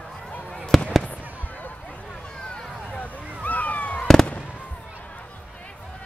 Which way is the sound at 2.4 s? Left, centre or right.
Left.